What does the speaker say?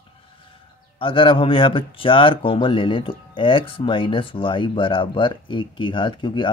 अगर अब हम यहाँ पे 4 कॉमन ले लें तो x minus Y बराबर 1 की घात, क्योंकि।